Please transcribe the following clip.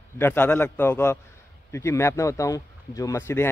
डर ज़्यादा लगता होगा, क्योंकि मैं अपना बताऊँ जो मस्जिदें हैं।